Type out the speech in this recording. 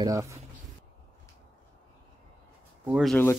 Off. Bores are looking.